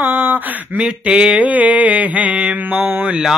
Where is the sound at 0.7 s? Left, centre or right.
Right.